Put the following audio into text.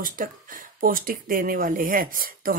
पौष्टिक देने वाले हैं। तो।